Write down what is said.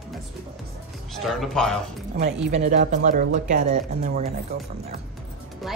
Starting to pile. I'm gonna even it up and let her look at it, and then we're gonna go from there.